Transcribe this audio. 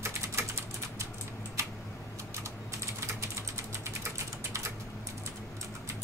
(no speech)